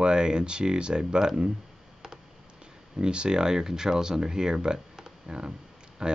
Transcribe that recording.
Way and choose a button, and you see all your controls under here, but I